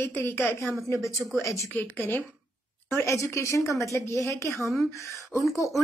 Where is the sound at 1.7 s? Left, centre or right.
Left.